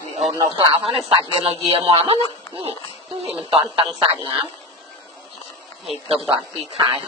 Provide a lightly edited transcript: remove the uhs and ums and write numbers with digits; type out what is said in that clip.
អូននៅខ្លៅហើយសាច់វានៅយាមកណា នេះមិនតាន់តឹងសាច់ណា ហើយទៅតាន់2ខែ។